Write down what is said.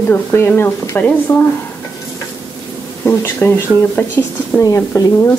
Помидорку я мелко порезала. Лучше, конечно, ее почистить, но я поленилась.